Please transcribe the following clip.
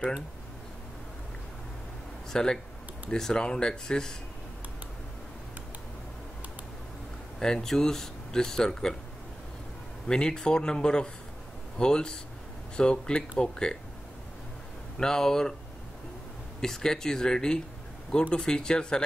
Select this round axis and choose this circle. We need 4 number of holes, so click OK. Now our sketch is ready. Go to feature, select.